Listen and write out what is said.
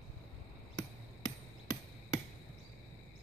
(no speech)